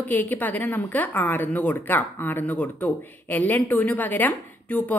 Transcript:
കെക്ക് പകരം നമുക്ക് 6 എന്ന് കൊടുക്കാം. 6 എന്ന് കൊടുത്തു. LN2-ന് പകരം 2.